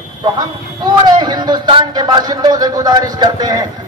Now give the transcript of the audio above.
तो हम पूरे हिंदुस्तान के बाशिंदों से गुजारिश करते हैं।